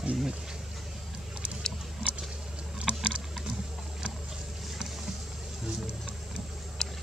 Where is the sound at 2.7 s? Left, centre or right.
Right.